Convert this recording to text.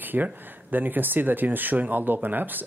Here, then you can see that it's showing all the open apps.